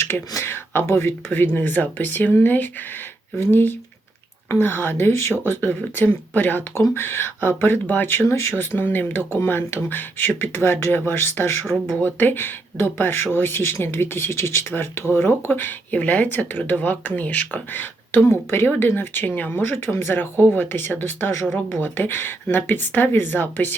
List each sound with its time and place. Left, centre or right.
0.4 s speech: left